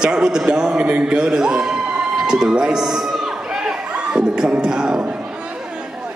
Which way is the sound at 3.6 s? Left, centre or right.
Centre.